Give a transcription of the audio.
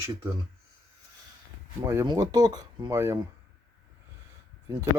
Тин. Маємо лоток, маємо вентилятор.